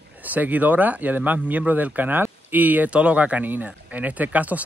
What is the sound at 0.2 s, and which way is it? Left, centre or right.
Speech, right.